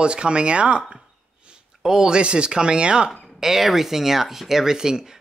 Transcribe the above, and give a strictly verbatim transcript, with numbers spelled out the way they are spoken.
Is coming out. All this is coming out. Everything out, everything.